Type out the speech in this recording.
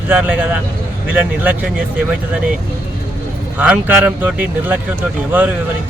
లబ్ధిదారులే కదా, వీళ్ళని నిర్లక్ష్యం చేస్తే ఏమవుతుందని అహంకారంతో నిర్లక్ష్యంతో ఎవరు వివరించారు.